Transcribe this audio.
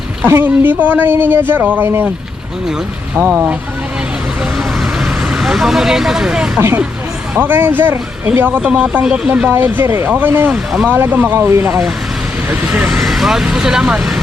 Ay, hindi po ako naniningil, sir. Okay na yun. Ano yun? Oo. Ay, pamerienda, sir. Ay, okay yun, sir. Hindi ako tumatanggap ng bayad, sir, eh. Okay na yun. Ang mahalaga makauwi na kayo. Ay, sir. Maraming po salamat.